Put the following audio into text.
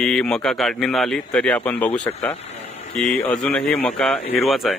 ही मका काढणीला आली तरी आपण बघू शकता की अजूनही मका हिरवाच आहे.